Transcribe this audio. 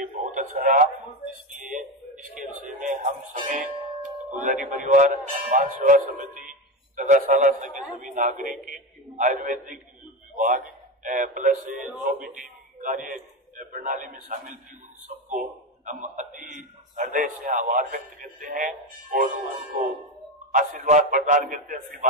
बहुत अच्छा रहा। इसलिए इसके विषय में हम सभी पुजारी परिवार, हनुमान सेवा समिति, कथाशाला के सभी नागरिक, आयुर्वेदिक विभाग प्लस जो भी टीम कार्य प्रणाली में शामिल थी, उन सबको हम अति हृदय से आभार व्यक्त करते हैं और उनको आशीर्वाद प्रदान करते हैं।